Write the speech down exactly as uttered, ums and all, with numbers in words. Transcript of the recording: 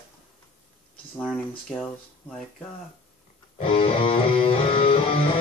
Just learning skills like uh,